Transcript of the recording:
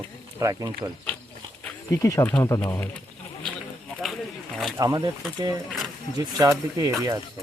Tracking চলছে। কি কি সাবধানতা নেওয়া হয়েছে? আর আমাদের থেকে যে চারদিকে এরিয়া আছে।